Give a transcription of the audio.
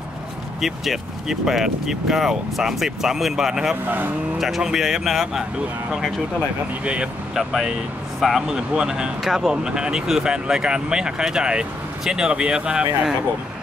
27 28 29 30 30,000 บาทนะครับ จากช่อง BIF นะครับดูช่องแฮกชุดเท่าไหร่ครับ นี้ VF จัดไป 30,000ถ้วนนะฮะ ครับผม นะฮะอันนี้คือแฟนรายการไม่หักค่าใช้จ่าย เช่นเดียวกับ VF นะครับ ไม่หักครับผม